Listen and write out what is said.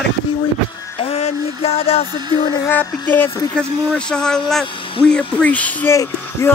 A kiwi, and you got Elsa doing her happy dance because Marissa Harlett, we appreciate you.